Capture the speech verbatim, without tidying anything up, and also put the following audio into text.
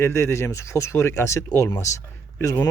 Elde edeceğimiz fosforik asit olmaz. Biz bunu